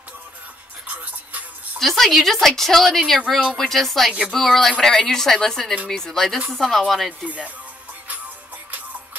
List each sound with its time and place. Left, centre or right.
1.8 s a woman's voice: centre
7.2 s speech: right